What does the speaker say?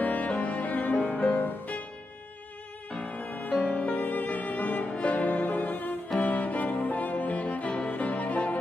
(no speech)